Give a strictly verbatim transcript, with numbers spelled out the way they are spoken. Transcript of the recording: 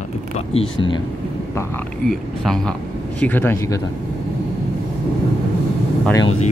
一百一十年八月三号，西客站，西客站，八点五十一。